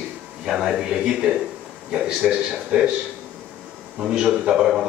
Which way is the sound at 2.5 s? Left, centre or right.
Centre.